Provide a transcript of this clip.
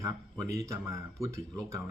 ครับวันนี้จะมาพูดถึงโรคเกาต์